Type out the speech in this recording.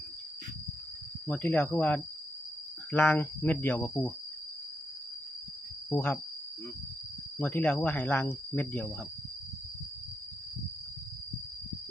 งวดที่แล้วคือว่าล่างเม็ดเดียวบ่ปู่ ปู่ครับ งวดที่แล้วคือว่าให้ล่างเม็ดเดียวบ่ครับ